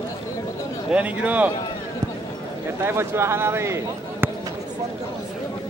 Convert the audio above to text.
ए Negro, यतै बचुआ हाना रे।